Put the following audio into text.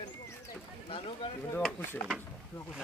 Iben do kusi.